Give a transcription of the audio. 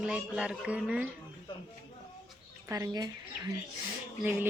எப்படிலாம் இருக்குன்னு பாருங்கள். இந்த.